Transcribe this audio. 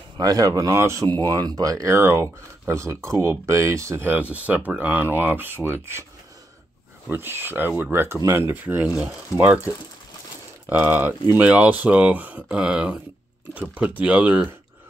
I have an awesome one by Arrow. Has a cool base. It has a separate on-off switch, which I would recommend if you're in the market. You may also, to put the other